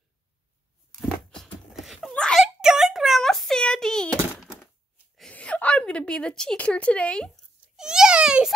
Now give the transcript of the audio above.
What are you doing, Grandma Sandy? I'm gonna be the teacher today. Yay!